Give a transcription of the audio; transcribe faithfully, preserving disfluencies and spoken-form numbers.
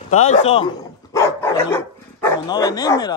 Tyson, como, como no venís, mira.